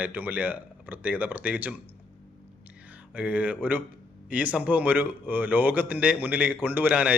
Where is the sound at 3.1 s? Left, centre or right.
Right.